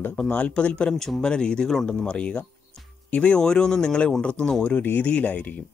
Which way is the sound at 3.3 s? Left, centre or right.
Centre.